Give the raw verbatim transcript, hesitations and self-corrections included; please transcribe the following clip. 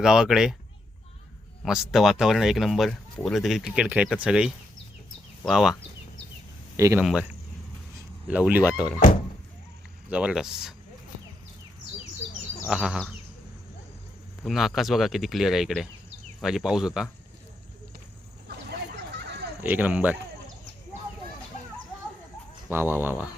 गावाकडे मस्त वातावरण, एक नंबर. पोरं तरी क्रिकेट खेळतात सगळी. वा वा, एक नंबर, लवली वातावरण, जबरदस्त. आहा हा, पुन्हा आकाश बघा किती क्लिअर आहे इकडे. माझी पाऊस होता. एक नंबर, वा वा वा वा.